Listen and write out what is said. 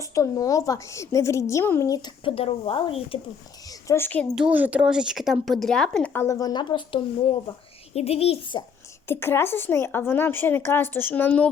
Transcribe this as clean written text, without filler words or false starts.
Просто нова, невредима, мені так подарували. І, типу, трошки, дуже трошечки там подряпин, але вона просто нова. І дивіться, ти красиш неї, а вона взагалі не красить, тому що вона нова.